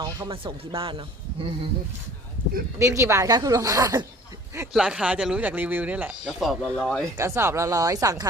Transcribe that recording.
น้องเขามาส่งที่บ้านเนาะ ดินกี่บาทคะคุณประภาส ราคาจะรู้จากรีวิวนี่แหละ กระสอบละ100 กระสอบละ100สั่งครั้ง